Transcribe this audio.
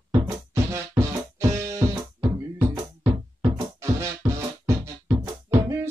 La musique.